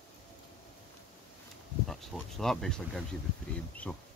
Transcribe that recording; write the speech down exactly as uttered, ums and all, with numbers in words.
That slope. So that basically gives you the frame. So.